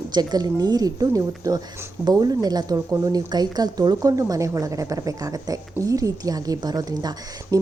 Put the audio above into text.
ಜಗ್ಗಲ್ಲಿ ನೀರಿಟ್ಟು ನೀವು ಬೌಲನ್ನೆಲ್ಲ ತೊಳ್ಕೊಂಡು, ನೀವು ಕೈಕಾಲು ತೊಳ್ಕೊಂಡು ಮನೆ ಒಳಗಡೆ ಬರಬೇಕಾಗತ್ತೆ. ಈ ರೀತಿಯಾಗಿ ಬರೋದ್ರಿಂದ ನಿಮ್ಮ